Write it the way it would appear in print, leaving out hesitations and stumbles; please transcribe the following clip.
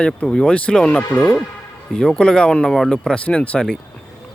వయసులో ఉన్నప్పుడు యువకులుగా ఉన్నవాళ్ళు ప్రశ్నించాలి.